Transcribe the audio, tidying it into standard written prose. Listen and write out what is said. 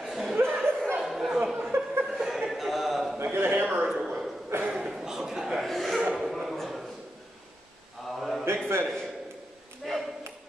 Now get a hammer in your way. Big finish. Yep.